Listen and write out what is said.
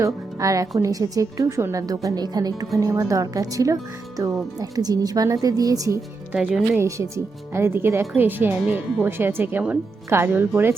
আর এখন এসেছে একটু সোনার দোকানে, এখানে একটুখানি আমার দরকার ছিল, তো একটা জিনিস বানাতে দিয়েছি, তাই জন্য এসেছি। আর এদিকে দেখো এসে আমি বসে আছে কেমন কাজল পরে।